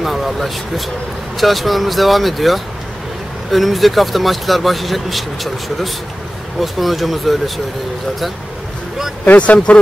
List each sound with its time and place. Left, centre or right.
0.0 s speech: centre
9.2 s speech: left